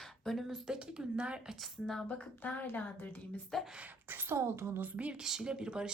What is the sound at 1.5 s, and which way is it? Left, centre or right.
Speech, centre.